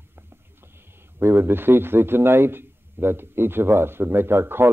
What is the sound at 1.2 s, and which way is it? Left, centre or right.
Speech, right.